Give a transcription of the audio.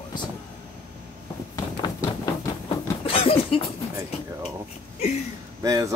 Hey, yo. Man's.